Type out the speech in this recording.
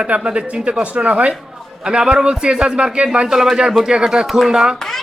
যাতে আপনাদের চিনতে কষ্ট না হয়। আমি আবারও বলছি, এজাজ মার্কেট, বাইনতলা বাজার, বটিয়াঘাটা, খুলনা।